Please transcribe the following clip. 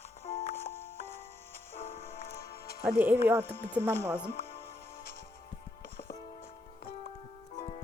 Hadi evi artık bitirmem lazım.